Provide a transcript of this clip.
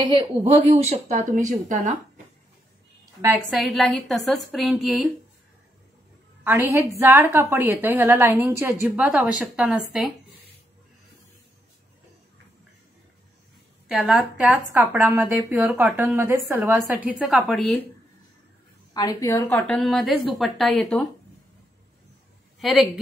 हे उभं घेऊ शकता तुम्ही शिवताना. बॅक साईडलाही तसंच प्रिंट येईल आणि हे जाड कापड येतं, ह्याला लाइनिंगची अजिबात आवश्यकता नसते. त्याला त्याच कापडामध्ये प्युअर कॉटनमध्ये सलवारसाठीचं कापड येईल आणि प्युअर कॉटनमध्येच दुपट्टा येतो. हे.